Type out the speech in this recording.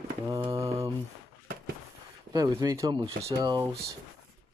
Bear with me, talk amongst yourselves.